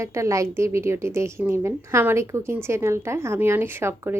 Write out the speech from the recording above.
একটা লাইক দিয়ে ভিডিওটি দেখে নেবেন। আমার এই কুকিং চ্যানেলটা আমি অনেক শখ করে।